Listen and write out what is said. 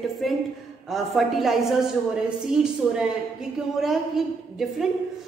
Different fertilisers जो हो रहे हैं, सीड्स हो रहे हैं, ये क्यों हो रहा है कि डिफरेंट।